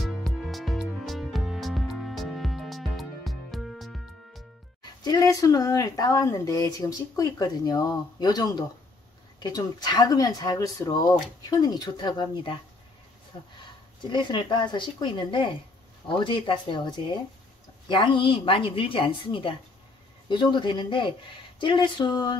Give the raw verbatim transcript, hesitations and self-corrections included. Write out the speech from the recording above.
찔레순을 따왔는데 지금 씻고 있거든요. 요 정도. 이렇게 좀 작으면 작을수록 효능이 좋다고 합니다. 그래서 찔레순을 따와서 씻고 있는데 어제 땄어요. 어제. 양이 많이 늘지 않습니다. 요 정도 되는데 찔레순.